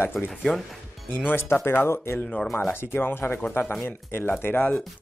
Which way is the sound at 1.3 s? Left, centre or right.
Left.